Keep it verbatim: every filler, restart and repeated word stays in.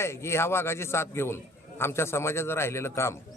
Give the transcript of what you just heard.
आहे की ह्या वाघाची साथ घेऊन आमच्या समाजाचं राहिलेलं काम.